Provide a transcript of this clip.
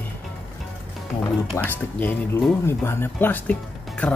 Mobil plastiknya ini dulu, ini bahannya plastik keras.